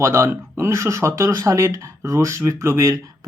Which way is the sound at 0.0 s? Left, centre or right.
Right.